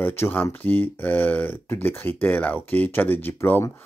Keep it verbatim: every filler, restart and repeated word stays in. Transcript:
Tu remplis euh, tous les critères là, ok? Tu as des diplômes.